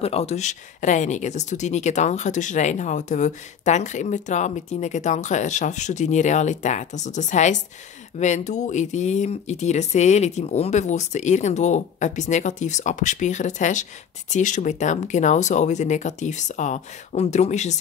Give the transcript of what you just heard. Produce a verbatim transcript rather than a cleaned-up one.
Auch reinigen, dass du deine Gedanken reinhalten, weil denk immer dran, mit deinen Gedanken erschaffst du deine Realität. Also das heisst, wenn du in, deinem, in deiner Seele, in deinem Unbewussten irgendwo etwas Negatives abgespeichert hast, dann ziehst du mit dem genauso auch wieder Negatives an. Und darum ist es